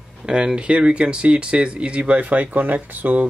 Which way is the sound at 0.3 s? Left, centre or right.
Centre.